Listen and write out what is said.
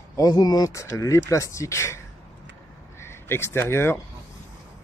On vous monte les plastiques extérieurs.